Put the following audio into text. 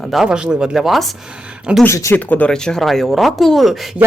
Да, важлива для вас. Дуже чітко, до речі, грає оракул. Я